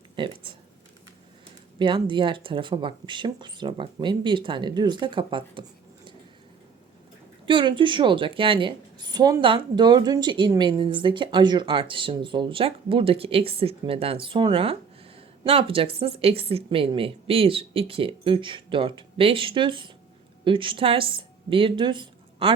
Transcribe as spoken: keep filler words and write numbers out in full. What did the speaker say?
Evet. Bir an diğer tarafa bakmışım. Kusura bakmayın. Bir tane düzle kapattım. Görüntü şu olacak. Yani sondan dördüncü ilmeğinizdeki ajur artışınız olacak. Buradaki eksiltmeden sonra ne yapacaksınız? Eksiltme ilmeği. bir, iki, üç, dört, beş düz, üç ters, bir düz.